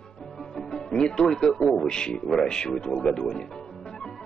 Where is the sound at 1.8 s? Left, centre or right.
Centre.